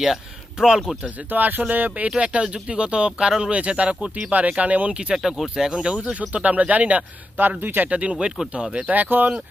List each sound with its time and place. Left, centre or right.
0.0 s speech: centre
1.0 s speech: right
2.0 s speech: right
5.1 s speech: centre; by 7.1 s right
7.3 s speech: right